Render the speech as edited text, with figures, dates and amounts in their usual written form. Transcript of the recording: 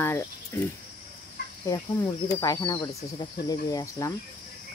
আর এরকম মুরগিতে পায়খানা করেছে, সেটা ফেলে দিয়ে আসলাম।